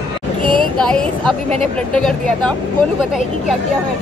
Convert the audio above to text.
ये गाइस अभी मैंने ब्लंडर कर दिया था, मोनू बताएगी क्या किया मैंने।